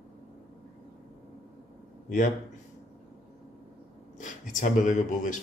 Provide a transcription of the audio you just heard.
Yep. It's unbelievable, this.